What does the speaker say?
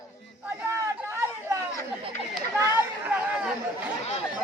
ஐயா, நான் இல்ல, நான் இல்ல.